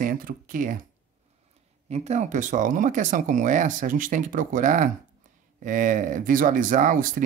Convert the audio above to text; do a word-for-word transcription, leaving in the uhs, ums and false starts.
Centro Q E. Então, pessoal, numa questão como essa, a gente tem que procurar é, visualizar os